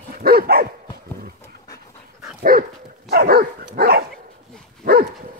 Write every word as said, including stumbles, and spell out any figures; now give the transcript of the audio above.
(no speech)